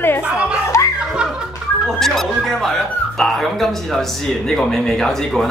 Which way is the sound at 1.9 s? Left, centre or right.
Centre.